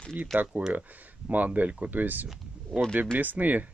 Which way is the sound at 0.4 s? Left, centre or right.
Right.